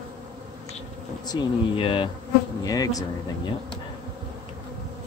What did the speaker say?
Don't see any eggs or anything yet.